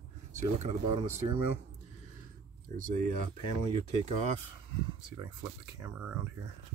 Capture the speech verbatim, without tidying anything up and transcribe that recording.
So you're looking at the bottom of the steering wheel. There's a uh, panel you take off. Let's see if I can flip the camera around here.